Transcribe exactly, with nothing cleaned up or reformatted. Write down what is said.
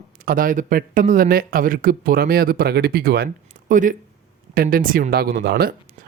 അതായത് പെട്ടെന്ന് തന്നെ അവർക്ക് പുറമേ അത് പ്രകടിപ്പിക്കുവാൻ ഒരു ടെൻഡൻസി ഉണ്ടാകുന്നതാണ്.